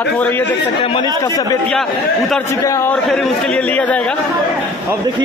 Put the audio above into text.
हो रही है, देख सकते हैं मनीष कश्यप बेतिया उतर चुके हैं और फिर उसके लिए लिया जाएगा। अब देखिए।